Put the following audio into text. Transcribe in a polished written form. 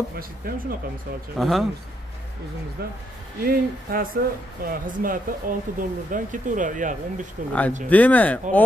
Mana shu yerda ham shunaqa, misol uchun. O'zimizdan eng pasti xizmati 6 dollardan ketaveradi, yog'i 15 dollargacha. Demak,